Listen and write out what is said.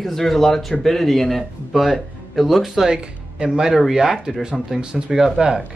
Because there's a lot of turbidity in it, but it looks like it might have reacted or something since we got back.